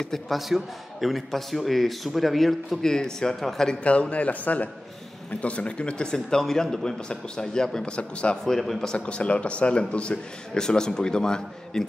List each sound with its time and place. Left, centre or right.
0.0 s a man's voice: centre
0.4 s speech: centre
3.8 s a man's voice: left
8.5 s a man's voice: centre
8.9 s a man's voice: left